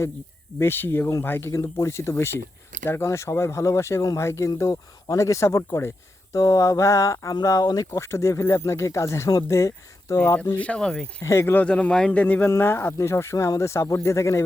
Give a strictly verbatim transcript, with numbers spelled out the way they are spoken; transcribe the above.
বেশি এবং ভাইকে কিন্তু পরিচিত বেশি, যার কারণে সবাই ভালোবাসে এবং ভাই কিন্তু অনেকে সাপোর্ট করে। তো ভাই, আমরা অনেক কষ্ট দিয়ে ফেলি আপনাকে কাজের মধ্যে, তো আপনি স্বাভাবিক। এগুলো যেন মাইন্ডে নেবেন না, আপনি সবসময় আমাদের সাপোর্ট দিয়ে থাকেন।